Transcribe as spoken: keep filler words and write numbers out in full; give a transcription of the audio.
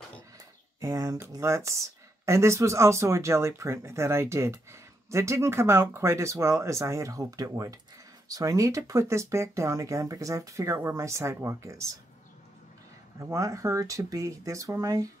And let's, and this was also a jelly print that I did. That didn't come out quite as well as I had hoped it would. So I need to put this back down again because I have to figure out where my sidewalk is. I want her to be, this where my